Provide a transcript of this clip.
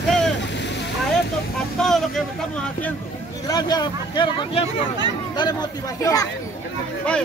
A esto, a todo lo que estamos haciendo. Y gracias a Coquero también por darle motivación. Vaya.